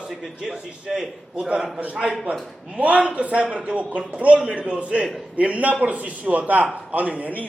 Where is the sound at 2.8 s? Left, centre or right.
Right.